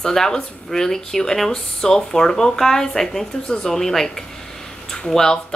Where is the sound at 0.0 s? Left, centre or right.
Centre.